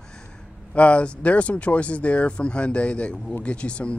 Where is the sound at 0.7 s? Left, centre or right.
Left.